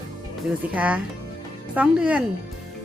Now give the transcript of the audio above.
ดูสิคะ2 เดือน